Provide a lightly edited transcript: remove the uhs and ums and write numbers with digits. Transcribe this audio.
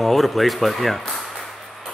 All over the place, but yeah.